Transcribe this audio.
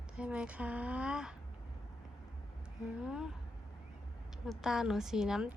ใช่ไหมคะ ตาหนูสีน้ำ